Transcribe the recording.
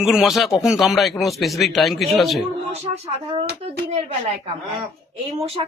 ডেঙ্গুর মশা কখন কামড়ায়, কোনো স্পেসিফিক টাইম কিছু আছে? ডেঙ্গুর মশা সাধারণত দিনের বেলায় কামড়ায়। এই মশা।